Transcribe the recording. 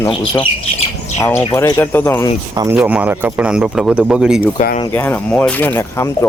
ન પૂછો. હા, હું ભરાઈ કરતો હતો ને, આમ જો મારા કપડાં ને બપડા બધું બગડી ગયું, કારણ કે હે ને મોર ગયો ને ખામચો.